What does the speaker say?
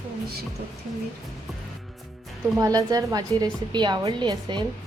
थोडीशी कोथिंबीर. तुम्हाला जर माझी रेसिपी आवडली असेल.